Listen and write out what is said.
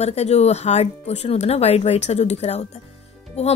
का जो hard portion होता है ना, वाइट वाइट सा जो दिख रहा होता है, वो हम।